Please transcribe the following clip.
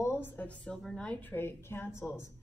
Moles of silver nitrate cancels.